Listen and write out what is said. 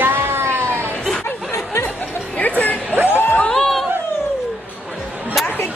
Yes. Your turn. Oh. Back again.